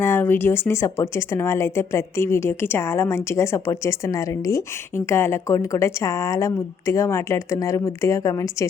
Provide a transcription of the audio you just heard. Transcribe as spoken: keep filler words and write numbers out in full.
నా వీడియోస్ని సపోర్ట్ చేస్తున్న వాళ్ళైతే ప్రతి వీడియోకి చాలా మంచిగా సపోర్ట్ చేస్తున్నారండి. ఇంకా లక్కోడిని కూడా చాలా ముద్దుగా మాట్లాడుతున్నారు, ముద్దుగా కమెంట్స్.